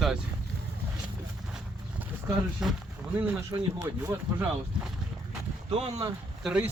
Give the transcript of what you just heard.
Скажуть, що вони ні на що не годні. Вот, пожалуйста. Тонна.